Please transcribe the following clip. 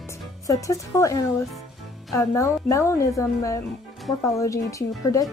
Statistical analysis of melanism morphology to predict